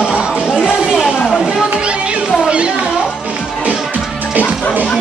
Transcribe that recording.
Volvemos con el dedito, cuidado.